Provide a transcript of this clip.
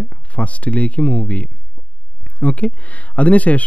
ഫസ്റ്റിലേക്ക് move ചെയ്യും. Okay, അതിനുശേഷം.